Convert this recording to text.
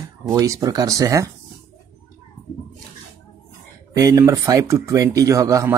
वो इस प्रकार से है। Page number 5 to 20 जो होगा हमारा।